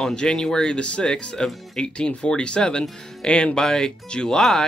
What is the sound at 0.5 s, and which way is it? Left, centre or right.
Speech, centre.